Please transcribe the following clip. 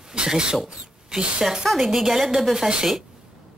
Je réchauffe. Puis je sers ça avec des galettes de bœuf haché.